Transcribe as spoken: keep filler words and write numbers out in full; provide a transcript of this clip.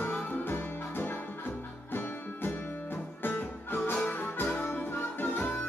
(no speech)